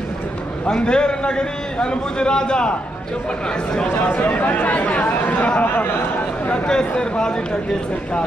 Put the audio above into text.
अंधेर नगरी अनबुझ राजा, टके सेर भाजी टके सेर।